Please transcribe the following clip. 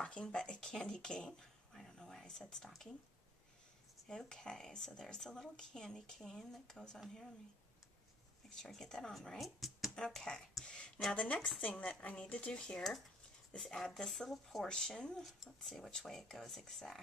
Stocking, but a candy cane. I don't know why I said stocking. Okay, so there's the little candy cane that goes on here. Let me make sure I get that on right. Okay, now the next thing that I need to do here is add this little portion. Let's see which way it goes exactly.